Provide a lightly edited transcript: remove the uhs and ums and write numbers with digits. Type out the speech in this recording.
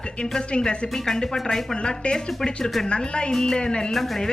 Interesting recipe, கண்டிப்பாக try பண்ணலாம். Taste பிடிச்சிருக்கு, நல்லா இல்லைன்னு எல்லாம் கிடையவே.